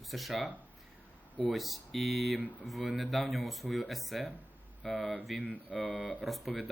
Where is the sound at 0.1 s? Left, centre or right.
Centre.